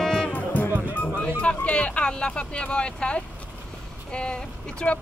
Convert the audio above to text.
Vi tackar er alla för att ni har varit här. Vi tror att